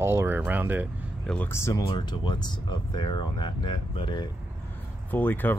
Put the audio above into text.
All the way around it. It looks similar to what's up there on that net, but it fully covers.